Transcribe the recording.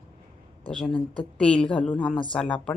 त्याच्यानंतर तेल घालून हा मसाला आपण.